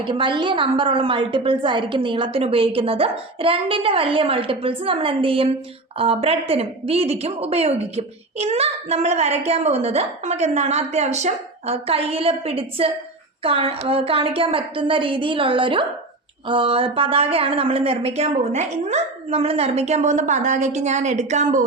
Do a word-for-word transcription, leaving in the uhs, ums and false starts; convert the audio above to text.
വലിയ നമ്പറുള്ള മൾട്ടിപ്പിൾസ് ആയിരിക്കും നീളത്തിന് ഉപയോഗിക്കുന്നത്. രണ്ടിന്റെ വലിയ മൾട്ടിപ്പിൾസ് നമ്മൾ എന്ത് ചെയ്യും? ബ്രെഡ്ത്തിനും വീതിക്കും ഉപയോഗിക്കും. ഇന്ന് നമ്മൾ വരയ്ക്കാൻ പോകുന്നത് നമുക്ക് എന്താണ്, അത്യാവശ്യം കയ്യിൽ പിടിച്ച് കാണിക്കാൻ പറ്റുന്ന രീതിയിലുള്ളൊരു പതാകയാണ് നമ്മൾ നിർമ്മിക്കാൻ പോകുന്നത്. ഇന്ന് നമ്മൾ നിർമ്മിക്കാൻ പോകുന്ന പതാകയ്ക്ക് ഞാൻ എടുക്കാൻ പോകുന്നത്.